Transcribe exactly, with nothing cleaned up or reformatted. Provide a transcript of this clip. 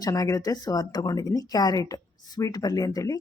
ಚೆನ್ನಾಗಿರುತ್ತೆ, ಸೊ ಅದು ತೊಗೊಂಡಿದ್ದೀನಿ. ಕ್ಯಾರೆಟ್ ಸ್ವೀಟ್ ಬರಲಿ ಅಂತೇಳಿ.